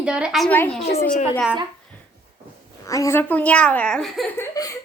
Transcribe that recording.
Dobry, a nie, nie. Przesuń się, Patrycja. A ja zapomniałem.